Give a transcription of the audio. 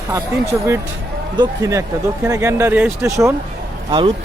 আর 300 fit দক্ষিণে একটা, দক্ষিণে গেন্ডারিয়া স্টেশন আর উত্তর।